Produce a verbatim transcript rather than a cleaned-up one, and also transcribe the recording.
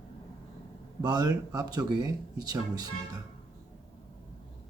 마을 앞쪽에 위치하고 있습니다.